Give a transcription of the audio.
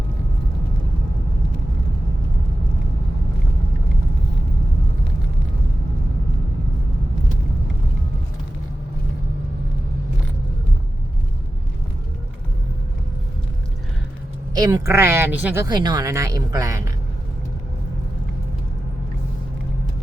เอ็มแกรนดิฉันก็เคยนอนแล้วนะเอ็มแกรนอะ